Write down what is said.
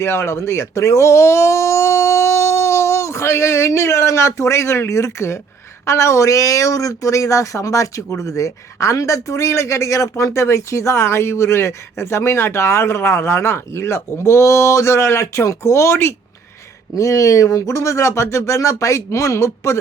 இந்தியாவில் வந்து எத்தனையோ எண்ணிலடங்கா துறைகள் இருக்குது. ஆனால் ஒரே ஒரு துறை தான் சம்பாரித்து கொடுக்குது. அந்த துறையில் கிடைக்கிற பணத்தை வச்சு தான் இவர் தமிழ்நாட்டை ஆள்றாரானா? இல்லை, 9.5 லட்சம் கோடி. நீ உன் குடும்பத்தில் 10 பேர்னா 3 30.